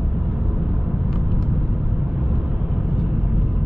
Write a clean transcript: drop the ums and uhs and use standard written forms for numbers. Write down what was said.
(no speech)